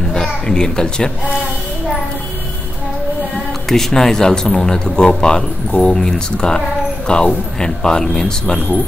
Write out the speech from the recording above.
In the Indian culture. Krishna is also known as the Gopal. Go means cow and Pal means one who